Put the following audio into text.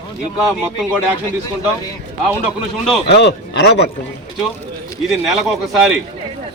ఇంకా మొత్తం కూడా యాక్షన్ తీసుకుంటాం. ఉండు, ఒక్క నిమిషం ఉండు. ఇది నెలకు ఒకసారి.